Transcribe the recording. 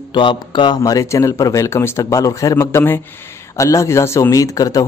तो आपका हमारे चैनल पर welcome, इस्तकबाल और खैर मकदम है। अल्लाह की ज़ात से उम्मीद करता हूँ।